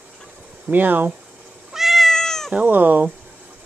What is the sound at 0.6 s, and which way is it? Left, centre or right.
Speech, right.